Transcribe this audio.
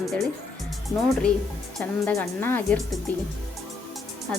ಅಂತೇಳಿ. ನೋಡಿರಿ, ಚಂದಾಗಿ ಅನ್ನ ಆಗಿರ್ತೈತಿ.